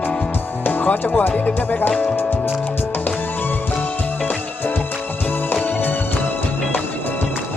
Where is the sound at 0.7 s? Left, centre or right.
Left.